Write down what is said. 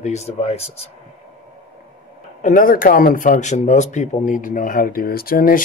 These devices. Another common function most people need to know how to do is to initiate.